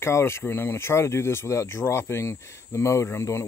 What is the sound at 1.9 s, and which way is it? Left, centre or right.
Speech, left.